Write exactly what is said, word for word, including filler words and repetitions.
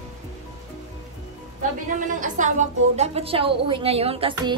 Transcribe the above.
Sabi naman ng asawa ko, dapat siya uuwi ngayon kasi